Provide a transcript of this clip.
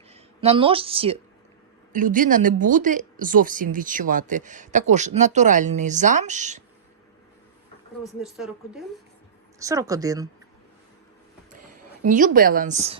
На ножці людина не буде зовсім відчувати. Також натуральний замш. Розмір 41. 41. New Balance.